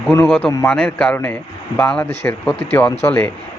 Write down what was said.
গুণগত মানের কারণে বাংলাদেশের প্রতিটি অঞ্চলে।